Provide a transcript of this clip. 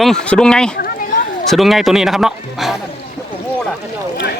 สะดุ้งไง สะดุ้งไงตัวนี้นะครับเนาะ